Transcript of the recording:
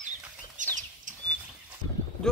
जो।